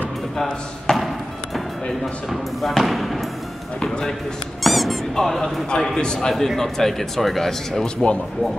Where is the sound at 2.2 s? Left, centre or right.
Centre.